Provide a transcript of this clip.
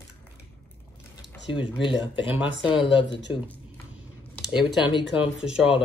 She was really a fan. And my son loves it too. Every time he comes to Charlotte,